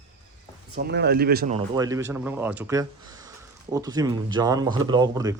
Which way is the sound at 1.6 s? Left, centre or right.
Centre.